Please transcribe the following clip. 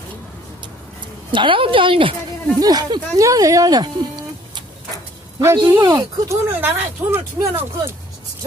날아가지 아닌가. 미안해, 미안해. 내가 아니, 그 돈을 나라 돈을 주면은 그.